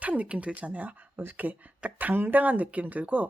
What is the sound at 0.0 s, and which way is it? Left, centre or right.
Speech, right.